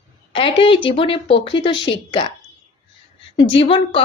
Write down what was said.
এটাই জীবনে প্রকৃত শিক্ষা। জীবন।